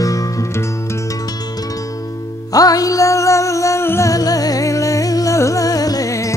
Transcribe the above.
Ay, la, la, la, la, la, la, la, la.